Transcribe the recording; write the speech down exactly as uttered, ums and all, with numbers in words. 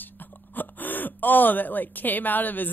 Oh, that like came out of his